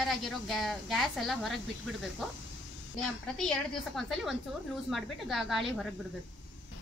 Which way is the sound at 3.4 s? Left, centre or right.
Centre.